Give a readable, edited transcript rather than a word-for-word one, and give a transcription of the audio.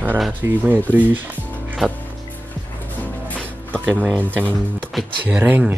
Arah simetris. Shot. Pakai menceng, pakai jereng.